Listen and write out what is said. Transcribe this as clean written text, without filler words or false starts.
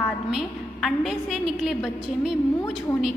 बाद में अंडे से निकले बच्चे में मूंछ होने।